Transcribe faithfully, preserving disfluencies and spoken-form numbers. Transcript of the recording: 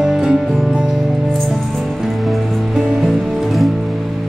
(no speech)